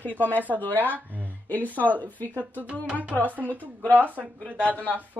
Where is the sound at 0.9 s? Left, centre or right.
Right.